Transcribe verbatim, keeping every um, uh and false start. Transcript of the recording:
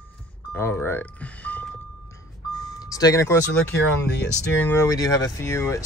All right. So taking a closer look here on the steering wheel, we do have a few